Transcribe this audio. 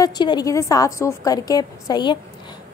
अच्छी तरीके से साफ़ सूफ करके, सही है।